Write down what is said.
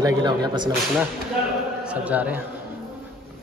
गीला गीला हो गया, पसीना पसीना, सब जा रहे हैं।